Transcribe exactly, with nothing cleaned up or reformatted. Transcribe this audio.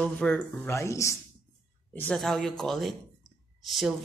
Silverized? Is that how you call it? Silver.